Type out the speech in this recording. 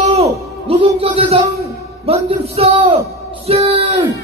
노동자 세상 만듭시다. 투쟁!